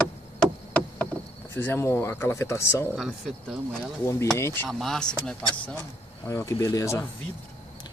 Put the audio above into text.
Fizemos a calafetação. Calafetamos ela. O ambiente. A massa que nós passamos. Olha que beleza. Um vidro.